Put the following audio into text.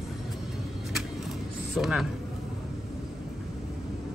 Số 5.